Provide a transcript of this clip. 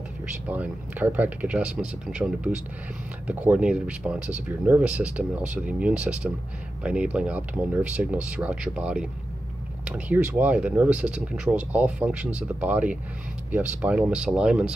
Of your spine. Chiropractic adjustments have been shown to boost the coordinated responses of your nervous system and also the immune system by enabling optimal nerve signals throughout your body. And here's why. The nervous system controls all functions of the body. If you have spinal misalignments,